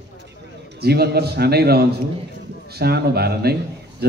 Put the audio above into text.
जीवनभर सानै रहन्छु, सानो भएर नै।